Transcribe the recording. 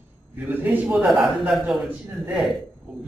그리고 3시보다 낮은 당점을 치는데.